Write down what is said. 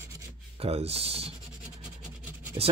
Because